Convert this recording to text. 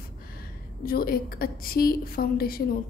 जो एक अच्छी फाउंडेशन होती।